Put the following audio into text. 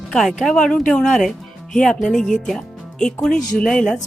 काय काय वाढून ठेवणार आहे हे आपल्याला येत्या 19 जुलैलाच.